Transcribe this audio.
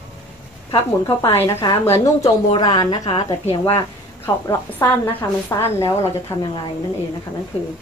พับหมุนเข้าไปนะคะ เหมือนนุ่งโจงโบราณนะคะ แต่เพียงว่าเขาสั้นนะคะ มันสั้นแล้วเราจะทำอย่างไรนั่นเองนะคะ นั่นคือ